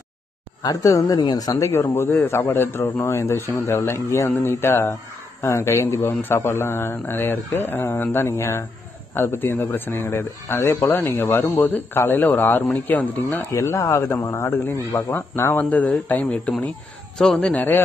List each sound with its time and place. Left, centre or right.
0.6 s speech: left
1.6 s a man's voice: left
13.5 s speech: left
15.0 s a man's voice: left
15.5 s speech: left
17.2 s a man's voice: centre
17.6 s speech: left